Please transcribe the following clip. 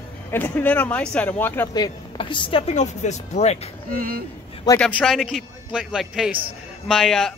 And then on my side, I'm walking up there. I was stepping over this brick. Like I'm trying to keep like pace. My